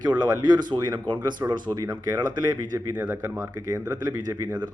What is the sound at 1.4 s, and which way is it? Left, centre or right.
Speech, right.